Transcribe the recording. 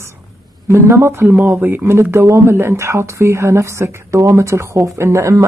من نمط الماضي، من الدوامة اللي أنت حاط فيها نفسك، دوامة الخوف، إن إما.